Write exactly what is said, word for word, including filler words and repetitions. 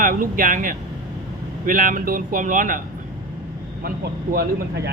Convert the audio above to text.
ลูกยางเนี่ย เวลามันโดนความร้อนอ่ะ มันหดตัวหรือมันขยาย